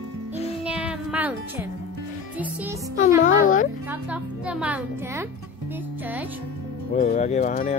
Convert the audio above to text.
In a mountain. This is in a mountain, top of the mountain. This church. ඔය ඔයාගේ වාහනය.